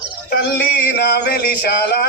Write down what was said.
తల్లి నా వెలిశాల.